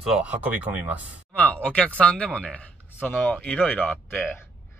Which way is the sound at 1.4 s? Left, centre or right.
Centre.